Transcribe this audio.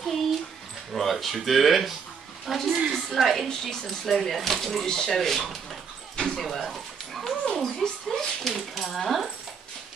Right, should we do this? I'll just like introduce them slowly. I can probably just show him to her. Oh, who's this, Rupert?